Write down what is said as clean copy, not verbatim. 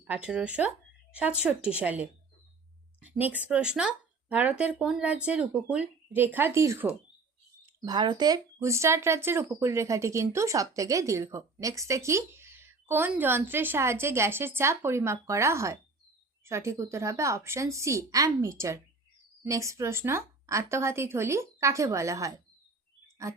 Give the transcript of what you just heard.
1867 সালে। নেক্সট প্রশ্ন, ভারতের কোন রাজ্যের উপকূল রেখা দীর্ঘ? ভারতের গুজরাট রাজ্যের উপকূল রেখাটি কিন্তু সবথেকে দীর্ঘ। নেক্সট দেখি, কোন যন্ত্রের সাহায্যে গ্যাসের চাপ পরিমাপ করা হয়? সঠিক উত্তর হবে option C, ammeter. Next প্রশ্ন, আত্মঘাতী থলি কাকে বলা হয়?